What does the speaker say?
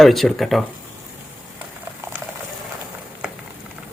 ഒഴിച്ചു കൊടുക്കാം കേട്ടോ.